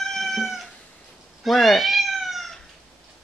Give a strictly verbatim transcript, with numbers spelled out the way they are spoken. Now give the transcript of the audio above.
What?